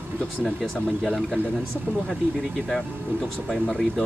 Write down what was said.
untuk senantiasa menjalankan dengan sepenuh hati diri kita untuk supaya meridho.